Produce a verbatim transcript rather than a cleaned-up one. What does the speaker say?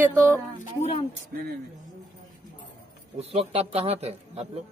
तो पूरा। उस वक्त आप कहाँ थे आप लोग?